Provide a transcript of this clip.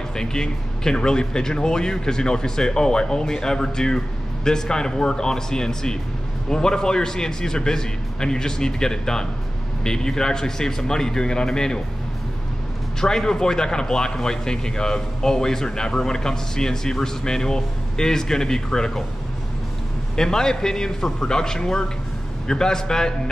Thinking can really pigeonhole you, because you know, if you say, oh, I only ever do this kind of work on a CNC. Well, what if all your CNCs are busy and you just need to get it done? Maybe you could actually save some money doing it on a manual. Trying to avoid that kind of black and white thinking of always or never when it comes to CNC versus manual is going to be critical. In my opinion, for production work, your best bet